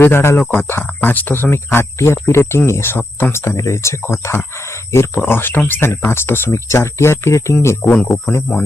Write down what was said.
দাঁড়ালো কথা। 5.8 TRP rating নিয়ে সপ্তম স্থানে রয়েছে কথা। এরপর অষ্টম স্থানে 5.4 টিআরপি রেটিং নিয়ে কোন গোপনে মন।